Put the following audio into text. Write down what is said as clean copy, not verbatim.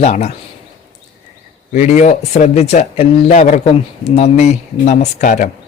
ഇതാണ്. വീഡിയോ ശ്രദ്ധിച്ച എല്ലാവർക്കും നന്ദി, നമസ്കാരം.